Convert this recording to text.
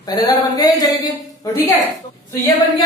पहरेदार बन गए जगह के। तो ठीक है, तो ये बन गया।